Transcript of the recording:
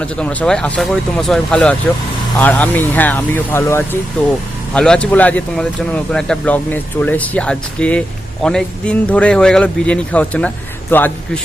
আছো তোমরা সবাই? আশা করি তোমরা সবাই ভালো আছো। আর আমি, হ্যাঁ, আমিও ভালো আছি। তো ভালো আছি বলে আজকে তোমাদের জন্য নতুন একটা ব্লগ নিয়ে চলে এসেছি। আজকে অনেক দিন ধরে হয়ে গেল বিরিয়ানি খাওয়া হচ্ছে না, তো আজ।